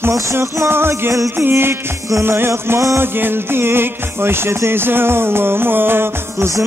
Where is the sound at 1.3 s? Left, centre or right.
Right.